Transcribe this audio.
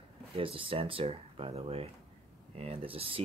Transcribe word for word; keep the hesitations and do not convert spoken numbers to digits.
There's the sensor, by the way, and there's a C.